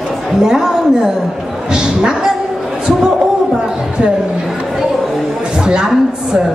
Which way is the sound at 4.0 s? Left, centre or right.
Right.